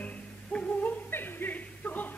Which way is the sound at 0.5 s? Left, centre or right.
Left.